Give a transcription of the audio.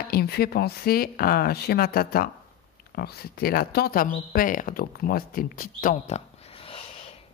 Il me fait penser à chez ma tata. Alors, c'était la tante à mon père, donc moi, c'était une petite tante.